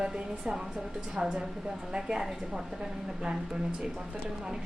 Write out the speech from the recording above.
দিয়ে নিচ্ছি, আমার কাছে একটু ঝাল ঝাল খেতে ভালো লাগে। আর এই যে ভর্তাটা আমি ব্লান্ড করে নিচ্ছি, এই ভর্তাটা কিন্তু অনেক।